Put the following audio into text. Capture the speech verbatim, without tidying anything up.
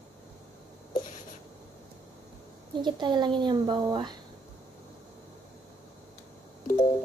Ini kita hilangin yang bawah.